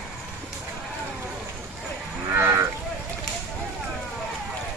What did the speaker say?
(no speech)